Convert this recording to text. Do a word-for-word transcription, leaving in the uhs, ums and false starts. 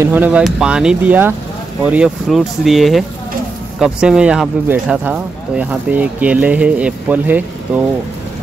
इन्होंने भाई पानी दिया और ये फ्रूट्स दिए हैं। कब से मैं यहाँ पे बैठा था, तो यहाँ पे ये केले है, एप्पल है, तो।